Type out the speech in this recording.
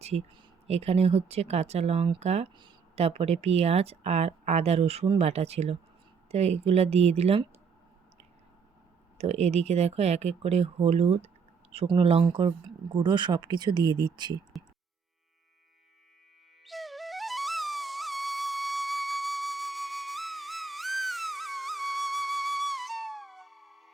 এখানে হচ্ছে কাঁচা লঙ্কা, তারপরে পেঁয়াজ আর আদা রসুন বাটা ছিল, তো এগুলো দিয়ে দিলাম। তো এদিকে দেখো এক এক করে হলুদ, শুকনো লঙ্কার গুঁড়ো সব কিছু দিয়ে দিচ্ছি।